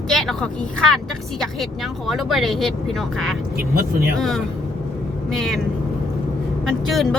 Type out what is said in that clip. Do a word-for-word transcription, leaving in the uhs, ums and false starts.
แจ๊ะแล้วขอขี้ข้านจักสิอยากเฮ็ดหยังขอแล้วบ่ได้เฮ็ดพี่น้องค่ะ กินหมดตัวเนี้ย เออแมนมันจืนเบ